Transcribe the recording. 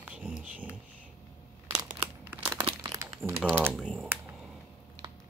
Pieces. Bobby.